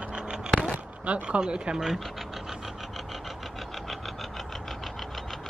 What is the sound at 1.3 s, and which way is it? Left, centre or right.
Speech, right.